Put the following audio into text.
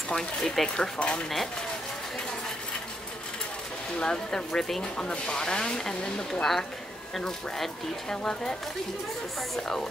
Going to be big for fall knit. Love the ribbing on the bottom and then the black and red detail of it. I think this is so